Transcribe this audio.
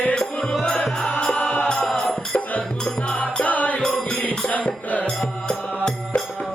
गुरुवरा, सद्गुरुनाथा Yogi Shankara.